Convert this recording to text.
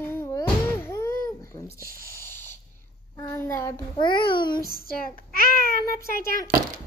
Woohoo! Broomstick. On the broomstick. Ah, I'm upside down.